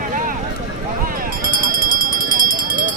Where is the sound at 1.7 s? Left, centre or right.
Right.